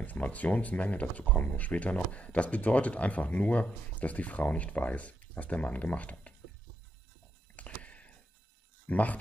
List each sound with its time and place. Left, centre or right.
0.0 s speech: left
7.5 s a sound: left
8.8 s speech: left